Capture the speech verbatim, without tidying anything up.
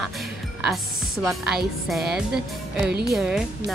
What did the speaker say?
As what I said earlier, na.